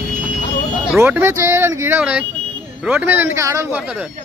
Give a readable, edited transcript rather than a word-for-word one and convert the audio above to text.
Road మీద చేయడానికి ఈడెవడే? Road మీద ఎందుకు ఆడవాళ్ళు కొడతాడు?